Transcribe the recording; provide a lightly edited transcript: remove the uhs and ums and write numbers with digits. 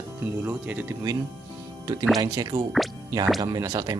Tim dulu yaitu tim Win. Untuk tim lain sih aku ya udah main asal.